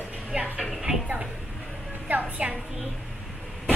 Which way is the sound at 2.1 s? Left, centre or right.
Right.